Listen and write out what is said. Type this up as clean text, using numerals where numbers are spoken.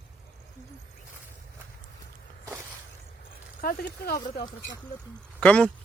काल तर किती घाबरत घाबरत टाकलं तुम्ही. का मग?